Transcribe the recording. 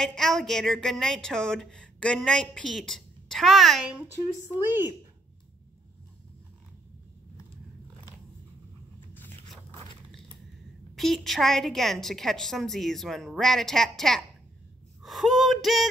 Alligator. Good night, Toad. Good night, Pete. Time to sleep. Pete tried again to catch some Z's when rat-a-tat-tat. Who did